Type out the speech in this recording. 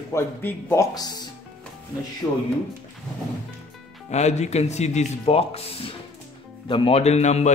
Quite big box. I'm gonna show you. As you can see, this box, the model number